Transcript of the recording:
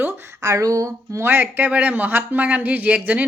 আৰু মই একেবাৰে মহাত্মা গান্ধীৰ জীয়েকজনী।